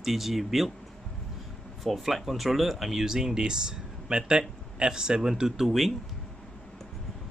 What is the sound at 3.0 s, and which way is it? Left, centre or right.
Speech, centre.